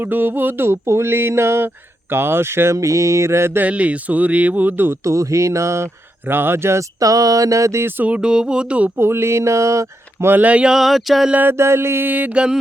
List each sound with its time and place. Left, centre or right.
0.0 s speech: right
3.7 s speech: centre
5.0 s speech: right
7.0 s speech: right; by 8.9 s centre
9.0 s speech: right; by 11.3 s centre
11.3 s speech: right
11.5 s speech: right; by 12.5 s centre